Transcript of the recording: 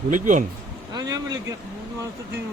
വിളിക്കുവാണ്. ആ, ഞാൻ വിളിക്കാം. 3 മാസത്തിന്.